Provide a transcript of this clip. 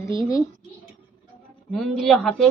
দিয়ে দিই। নুন দিলে হাতে।